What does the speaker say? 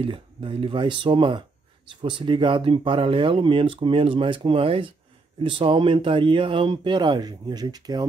Daí ele vai somar. Se fosse ligado em paralelo, menos com menos, mais com mais, ele só aumentaria a amperagem. E a gente quer